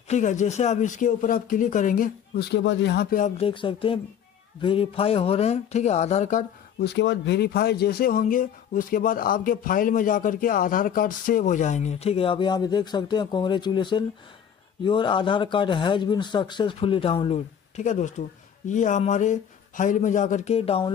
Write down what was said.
ठीक है, जैसे आप इसके ऊपर आप क्लिक करेंगे उसके बाद यहाँ पे आप देख सकते हैं वेरीफाई हो रहे हैं, ठीक है, आधार कार्ड। उसके बाद वेरीफाई जैसे होंगे उसके बाद आपके फाइल में जाकर के आधार कार्ड सेव हो जाएंगे। ठीक है, आप यहाँ पे देख सकते हैं congratulation your Aadhaar card has been successfully download. ठीक है दोस्तों, ये हमारे फाइल में जाकर के डाउनलोड।